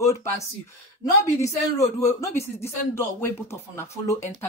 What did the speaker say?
Old pass you. No be the same road, no be the same door wey both of una follow enter.